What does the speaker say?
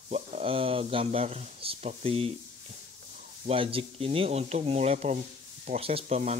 Gambar seperti wajik ini untuk mulai proses.